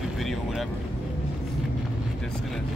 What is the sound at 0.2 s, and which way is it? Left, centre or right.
Vehicle, centre.